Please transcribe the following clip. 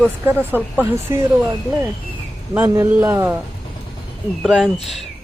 ಅದಕ್ಕೋಸ್ಕರ ಸ್ವಲ್ಪ ಹಸಿ ಇರುವಾಗಲೇ ನಾನೆಲ್ಲ ಬ್ರ್ಯಾಂಚ್.